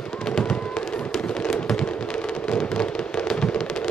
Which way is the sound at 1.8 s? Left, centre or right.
Left.